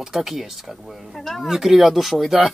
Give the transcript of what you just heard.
Вот как есть, как бы, не кривя душой, да.